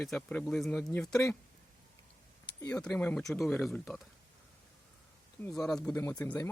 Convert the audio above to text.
Приблизно днів 3 і отримаємо чудовий результат. Тому зараз будемо цим займатися.